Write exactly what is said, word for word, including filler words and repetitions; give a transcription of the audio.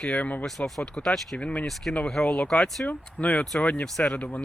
Я йому вислав фотку тачки, він мені скинув геолокацію. Ну і от сьогодні в середу вони.